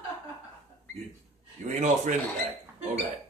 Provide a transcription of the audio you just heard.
You ain't all friendly like. All right.